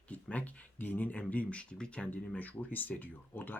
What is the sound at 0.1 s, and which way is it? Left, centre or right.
Speech, left.